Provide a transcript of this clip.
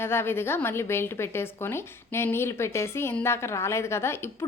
యథావిధిగా మళ్ళీ బెల్ట్ పెట్టేసుకొని నేను నీళ్ళు పెట్టేసి, ఇందాక రాలేదు కదా, ఇప్పుడు.